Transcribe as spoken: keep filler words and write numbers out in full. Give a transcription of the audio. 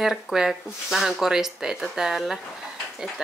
Herkkuja ja vähän koristeita täällä. Että.